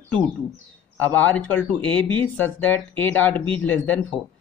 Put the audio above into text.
2 2। अब R equal to a b such that a dot b is less than 4।